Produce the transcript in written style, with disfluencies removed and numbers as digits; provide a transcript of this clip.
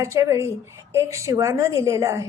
वेळी एक शिवानं दिलेलं आहे.